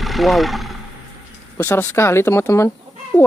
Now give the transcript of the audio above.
Wow, besar sekali teman-teman.